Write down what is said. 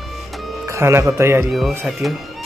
खानाको तयारी हो साथी हो।